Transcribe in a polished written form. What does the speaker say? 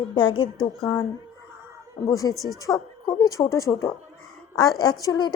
ব্যাগের দোকান বসেছে, সব খুবই ছোট ছোট। আর অ্যাকচুয়ালি।